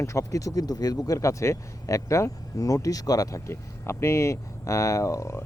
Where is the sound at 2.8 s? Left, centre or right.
Left.